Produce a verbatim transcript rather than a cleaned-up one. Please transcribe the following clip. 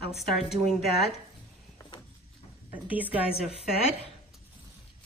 I'll start doing that. But these guys are fed.